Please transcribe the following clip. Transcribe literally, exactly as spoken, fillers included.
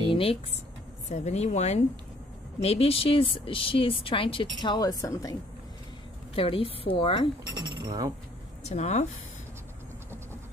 Phoenix, seventy-one. Maybe she's she's trying to tell us something. thirty-four. Well. It's enough.